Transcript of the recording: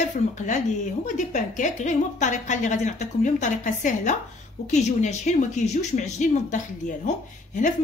في المقله اللي هما des pancakes، غير هما بالطريقة اللي غادي نعطيكم اليوم، طريقه سهلة وكيجيو ناجحين وما كيجيوش معجنين من الداخل ديالهم. هنا في.